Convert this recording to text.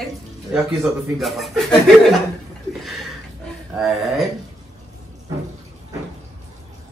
You kiss up the finger. Alright.